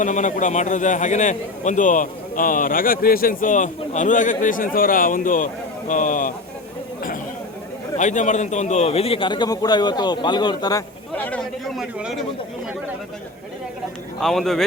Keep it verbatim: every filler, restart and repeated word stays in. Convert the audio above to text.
ನಮನ ಕೂಡ ಮಾಡಿರೋದು. ಹಾಗೆಯೇ ಒಂದು ಆ, ರಾಗ ಕ್ರಿಯೇಷನ್ಸ್, ಅನುರಾಗ ಕ್ರಿಯೇಷನ್ಸ್ ಅವರ ಒಂದು ಆ, ಆಯೋಜನೆ ಮಾಡಿದಂಥ ಒಂದು ವೇದಿಕೆ ಕಾರ್ಯಕ್ರಮ ಕೂಡ ಇವತ್ತು ಪಾಲ್ಗೊಳ್ತಾರೆ. ಆ ಒಂದು.